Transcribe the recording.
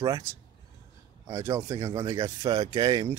Brett. I don't think I'm going to get fair gamed.